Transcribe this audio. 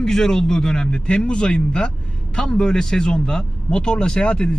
Güzel olduğu dönemde Temmuz ayında tam böyle sezonda motorla seyahat edecek.